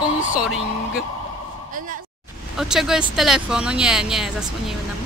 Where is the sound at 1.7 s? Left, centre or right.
Right.